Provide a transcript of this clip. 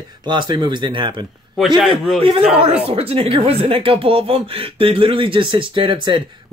The last three movies didn't happen. Which I really Even though Arnold Schwarzenegger was in a couple of them, they literally just said straight up said,